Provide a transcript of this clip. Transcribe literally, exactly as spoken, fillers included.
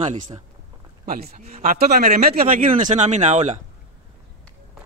Μάλιστα. Μάλιστα. Αυτά τα μερεμέτια θα γίνουν σε ένα μήνα όλα.